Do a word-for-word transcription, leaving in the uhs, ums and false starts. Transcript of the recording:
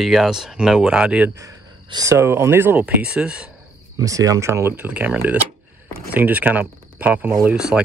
You guys know what I did. So on these little pieces, let me see, I'm trying to look to the camera and do this. So you can just kind of pop them loose like